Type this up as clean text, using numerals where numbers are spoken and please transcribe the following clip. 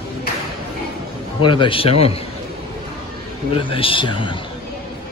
What are they showing? What are they showing?